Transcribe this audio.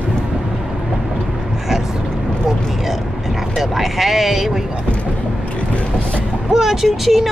Has woke me up, and I feel like, hey, where you going? What you cheating?